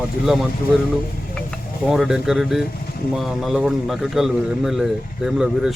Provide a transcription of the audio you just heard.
మా జిల్లా మంత్రివర్యులు కోమటిరెడ్డి వెంకట్రెడ్డి, మా నల్లగొండ నకిరేకల్ ఎమ్మెల్యే వేముల వీరేష్.